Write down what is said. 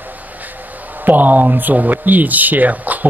帮助一切苦。